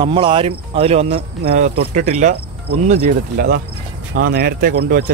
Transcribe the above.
നമ്മളാരും അതിൽ വന്ന് തൊട്ടിട്ടില്ല, ഒന്നും ചെയ്തിട്ടില്ല. അതാ ആ നേരത്തെ കൊണ്ടുവച്ച.